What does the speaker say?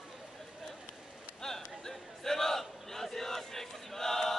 하나, 둘, 셋! 안녕하세요, 스트레이키즈입니다.